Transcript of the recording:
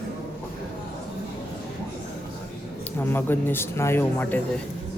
આ મગજની સ્નાયુઓ માટે છે.